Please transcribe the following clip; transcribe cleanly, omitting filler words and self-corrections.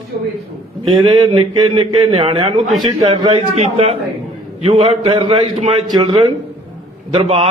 Your way through. میرے نکے نکے نیانیاں نوں تسیں ٹیررائز کیتا۔ You have terrorized my children. Darbar.